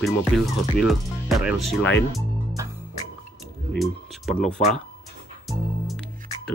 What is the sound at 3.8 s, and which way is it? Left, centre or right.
Speech, centre.